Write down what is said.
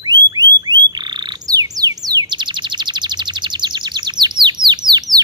(no speech)